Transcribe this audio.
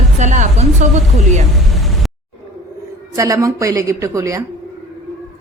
चला, आपण सोबत खोलूया. चला मग, पहिले गिफ्ट खोलूया.